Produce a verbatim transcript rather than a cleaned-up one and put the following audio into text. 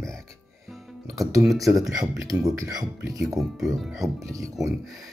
معاك. نقدروا نمثلوا داك الحب اللي كنقول لك، الحب اللي كيكون pur، الحب اللي كيكون.